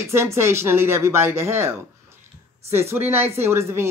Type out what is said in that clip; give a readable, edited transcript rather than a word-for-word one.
Temptation and lead everybody to hell. Since 2019, what is the